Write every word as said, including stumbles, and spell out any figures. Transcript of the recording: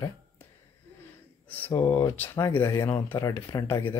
So ಚೆನ್ನಾಗಿದೆ, ಏನೋ ಒಂಥರ ಡಿಫ್ರೆಂಟ್ ಆಗಿದೆ.